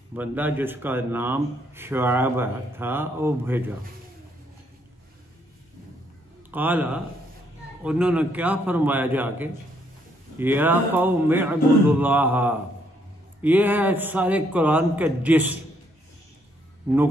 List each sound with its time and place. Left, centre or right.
0.1 s a man's voice: centre
6.5 s a man's voice: centre
16.9 s a man's voice: centre